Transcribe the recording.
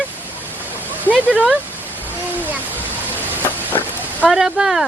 Nedir o? Araba.